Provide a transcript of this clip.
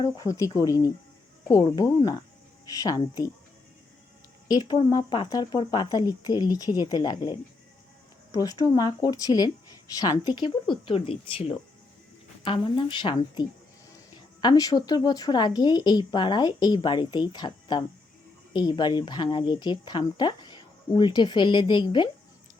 ক্ষতি করিনি, করবও না। শান্তি। এরপর মা পাতার পর পাতা লিখে যেতে লাগলেন। প্রশ্ন মা করছিলেন, শান্তি কেবল উত্তর দিচ্ছিল। আমার নাম শান্তি। আমি 70 বছর আগে এই পাড়ায় এই বাড়িতেই থাকতাম। এই বাড়ির ভাঙা গেটের থামটা উল্টে ফেললে দেখবেন।